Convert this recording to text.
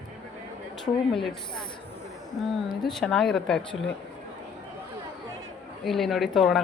True millets, ಇದು ಚೆನ್ನಾಗಿರುತ್ತೆ actually. ಇಲ್ಲಿ ನೋಡಿ, ತೋರಣ.